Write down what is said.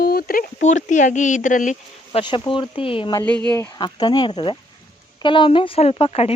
ಪೂರ್ತಿಯಾಗಿ ಇದರಲ್ಲಿ ವರ್ಷ ಪೂರ್ತಿ ಮಲ್ಲಿಗೆ ಆಗ್ತಾನೇ ಇರ್ತದೆ. ಕೆಲವೊಮ್ಮೆ ಸ್ವಲ್ಪ ಕಡಿಮೆ.